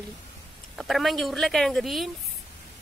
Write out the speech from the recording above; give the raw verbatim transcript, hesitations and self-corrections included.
அப்புறமா இங்கே உருளைக்கிழங்கு, பீன்ஸ்.